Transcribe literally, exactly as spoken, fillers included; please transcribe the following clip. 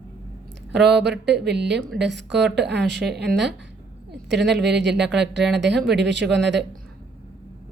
Robert William ഡെസ്കോർട്ട് ash എന്ന തിരുനെൽവേലി ജില്ലാ കളക്ടറെയാണ് അദ്ദേഹം വെടിവെച്ച് കൊന്നത്.